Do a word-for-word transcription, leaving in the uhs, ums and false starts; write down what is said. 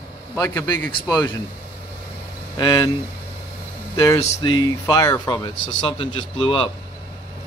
Like a big explosion. And there's the fire from it, so something just blew up.